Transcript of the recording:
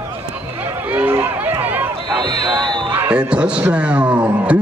And touchdown.